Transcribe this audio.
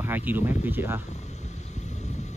2 km quý chị ha.